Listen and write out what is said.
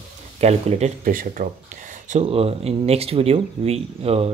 Calculated pressure drop. So in next video we